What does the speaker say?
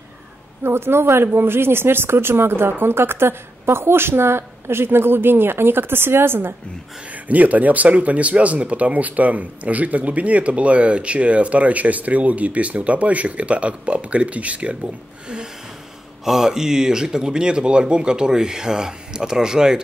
Ну вот новый альбом «Жизнь и смерть Скруджа Макдака», он как-то похож на «Жить на глубине»? Они как-то связаны? Нет, они абсолютно не связаны, потому что «Жить на глубине» — это была вторая часть трилогии «Песни утопающих», это апокалиптический альбом. И «Жить на глубине» — это был альбом, который отражает